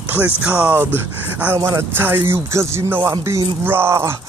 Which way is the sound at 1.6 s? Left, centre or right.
Right.